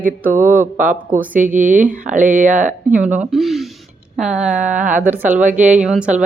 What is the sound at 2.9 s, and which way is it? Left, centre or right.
Speech, centre.